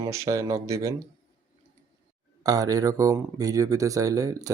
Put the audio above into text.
সমস্যায় নক দিবেন। আর এরকম ভিডিও পেতে চাইলে।